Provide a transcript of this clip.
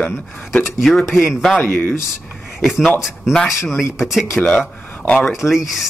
That European values, if not nationally particular, are at least